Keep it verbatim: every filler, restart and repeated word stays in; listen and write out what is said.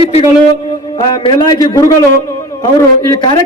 ಅತಿಥಿಗಳು, ಆ, ಮೇಲಾಗಿ ಗುರುಗಳು ಅವರು ಈ ಕಾರ್ಯ.